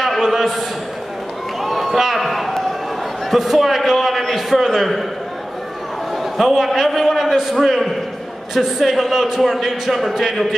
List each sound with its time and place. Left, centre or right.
0.2 s a sound: centre
1.6 s run: centre
3.3 s a man's voice: centre
6.1 s a man's voice: centre